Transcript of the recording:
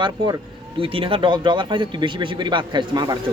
পর তুই $3000 পাইছিস, তুই বেশি বেশি করে ভাত খাইস মাদার।